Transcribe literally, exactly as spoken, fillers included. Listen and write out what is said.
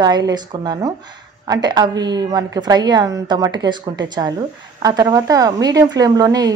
Oil వేసుకున్నాను. అంటే అవి మనకి ఫ్రై అంత మట్టుకు వేసుకుంటే చాలు. ఆ తర్వాత మీడియం ఫ్లేమ్లోనే.